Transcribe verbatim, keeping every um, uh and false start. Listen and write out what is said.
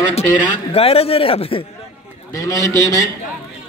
तेरह। गायरे दे रहे अबे। दोनों ही टीम है।